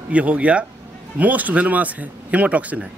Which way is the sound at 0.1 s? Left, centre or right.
Centre.